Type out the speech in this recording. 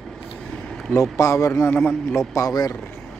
Low power na naman, low power.